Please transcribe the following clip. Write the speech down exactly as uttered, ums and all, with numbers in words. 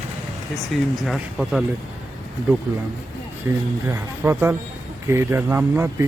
CMC হাসপাতালে ঢুকলাম। CMC হাসপাতাল কে এটার নাম না।